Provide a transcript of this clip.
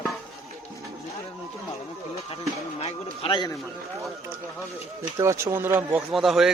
দেখতে পাচ্ছ বন্ধুরা, বক্স বাঁধা হয়ে।